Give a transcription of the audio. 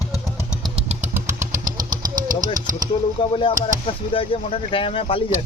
তবে ছোট্ট নৌকা বলে আবার একটা সুবিধা আছে, মোটামুটি টাইমে পালিয়ে যাচ্ছে।